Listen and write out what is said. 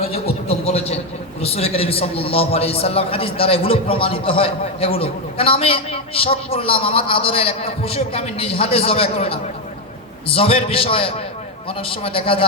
যে উত্তম বলেছেন রাসূল করিম সাল্লাল্লাহু আলাইহি সাল্লাম, হাদিস দ্বারা এগুলো প্রমাণিত হয়। এগুলো কেন আমি শখ করলাম আমার আদরের একটা পশুকে আমি নিজ হাতে জবাই করলাম। জবের বিষয়ে অনেক সময় দেখা যায়।